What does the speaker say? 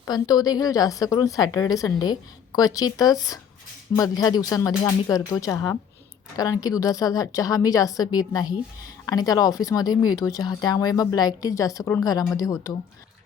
पण तो देखील जास्त करून सॅटर्डे संडे, क्वचितच मधल्या दिवसांमध्ये आम्ही करतो चहा, कारण की दुधाचा चहा मी जास्त पित नाही आणि त्याला ऑफिसमध्ये मिळतो चहा, त्यामुळे मग ब्लॅक टी जास्त करून घरामध्ये होतो.